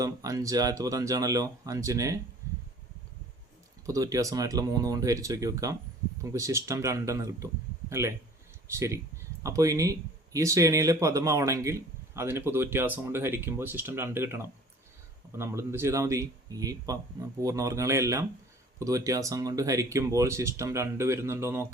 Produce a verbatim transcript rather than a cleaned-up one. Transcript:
അഞ്ച്, ആദ്യത്തെ പദം അഞ്ചാണല്ലോ. അഞ്ചിനെ പൊതുവ്യത്യാസമായിട്ടുള്ള മൂന്ന് കൊണ്ട് ഹരിച്ച് നോക്കി വെക്കാം. അപ്പം നമുക്ക് ശിഷ്ടം രണ്ടെന്ന് കിട്ടും, അല്ലേ? ശരി. അപ്പോൾ ഇനി ഈ ശ്രേണിയിലെ പദമാവണമെങ്കിൽ അതിന് പൊതുവ്യത്യാസം കൊണ്ട് ഹരിക്കുമ്പോൾ ശിഷ്ടം രണ്ട് കിട്ടണം. അപ്പോൾ നമ്മൾ എന്ത് ചെയ്താൽ മതി? ഈ പൂർണ്ണവർഗ്ഗങ്ങളെല്ലാം പൊതുവ്യത്യാസം കൊണ്ട് ഹരിക്കുമ്പോൾ ശിഷ്ടം രണ്ട് വരുന്നുണ്ടോ നോക്കാം.